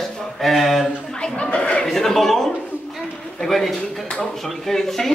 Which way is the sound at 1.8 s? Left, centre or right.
Centre.